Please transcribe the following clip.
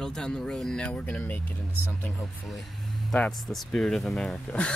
Down the road, and now we're gonna make it into something, hopefully. That's the spirit of America.